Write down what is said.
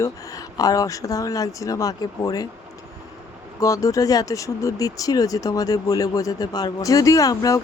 আর অসাধারণ লাগছিল মাকে পরে। গন্ধটা যে এত সুন্দর দিচ্ছিল যে তোমাদের বলে বোঝাতে পারবো না। যদিও আমরাও।